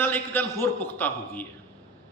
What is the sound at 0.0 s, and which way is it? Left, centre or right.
A man's voice, centre.